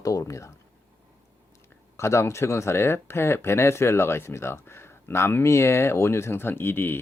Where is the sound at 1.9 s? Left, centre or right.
Left.